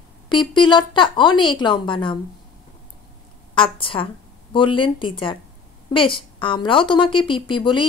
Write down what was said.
পিপ্পিলট্টা অনেক লম্বা নাম। আচ্ছা, বললেন টিচার, বেশ, আমরাও তোমাকে পিপ্পি বলেই।